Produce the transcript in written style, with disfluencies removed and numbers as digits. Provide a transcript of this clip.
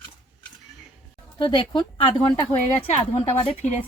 তো দেখুন আধ ঘন্টা হয়ে গেছে, আধ ঘন্টা বাদে ফিরে।